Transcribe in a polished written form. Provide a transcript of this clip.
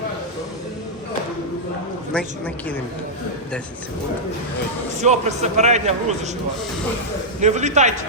Накинем 10 секунд. Все, передня грузиш його. Не влітай.